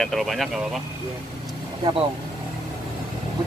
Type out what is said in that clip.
Jangan terlalu banyak nggak apa-apa. Iya. Oke, apa Om?